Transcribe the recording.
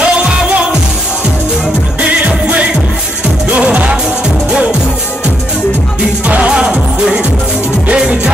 No, I won't be afraid. No, I won't be afraid. Baby.